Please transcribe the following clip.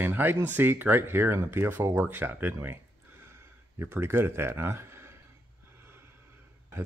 In hide and seek right here in the PFO workshop, didn't we? You're pretty good at that, huh?